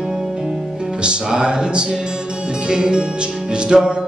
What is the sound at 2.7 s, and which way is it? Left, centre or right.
Mantra, centre.